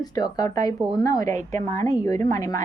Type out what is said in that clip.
Stock ഔട്ടായി പോകുന്ന ഒരു ഐറ്റമാണ് ഈ ഒരു മണിമാല.